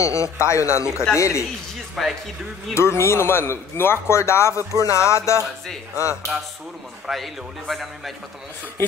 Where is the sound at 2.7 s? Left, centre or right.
Left.